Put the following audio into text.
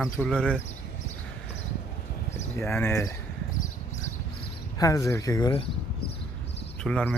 Turları, yani her zevke göre turlar.